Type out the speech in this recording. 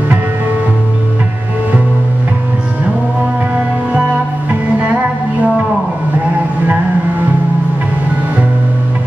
There's no one laughing at your back now.